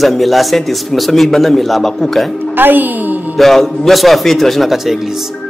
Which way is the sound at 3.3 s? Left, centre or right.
Centre.